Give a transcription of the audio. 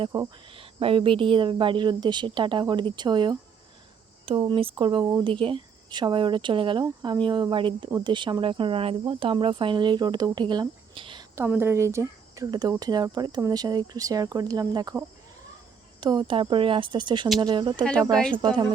দেখো বাড়ি বেরিয়ে যাবে বাড়ির উদ্দেশ্যে, টাটা করে দিচ্ছে ওইও। তো মিস করবো বৌদিকে। সবাই ওরা চলে গেল, আমিও বাড়ির উদ্দেশ্যে আমরা এখন রওনা দেবো। তো আমরা ফাইনালি টোটোতে উঠে গেলাম। তো আমাদের এই যে টোটোতে উঠে যাওয়ার পরে তোমাদের সাথে একটু শেয়ার করে দিলাম, দেখো। তো তারপরে আস্তে আস্তে সন্ধ্যা হয়ে গেলো। তো তারপর আসার পথে।